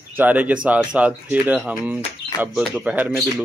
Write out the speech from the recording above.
चारे के साथ साथ फिर हम अब दोपहर में भी।